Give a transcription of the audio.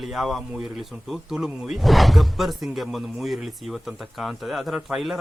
ಯಾವ movie release ಉಂಟು? Tulu movie Gabbar Singh ಎಂಬ ಒಂದು ಮೂವಿ ರಿಲೀಸ್ ಇವತ್ತಂತ ಕಾಣ್ತದೆ. ಅದರ ಟ್ರೈಲರ್.